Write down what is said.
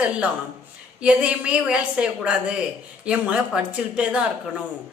செல்லம், எதையுமே வேலை செய்யக்கூடாது, என் மகன் படிச்சுக்கிட்டே தான் இருக்கணும்.